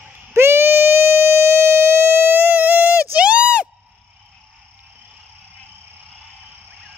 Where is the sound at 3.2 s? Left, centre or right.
Centre.